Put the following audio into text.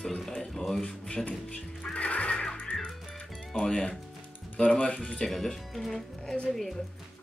Rozbrajać? O, już wszedł, wszedł. O nie. Dobra, możesz już uciekać, wiesz? Mhm, zabiję go.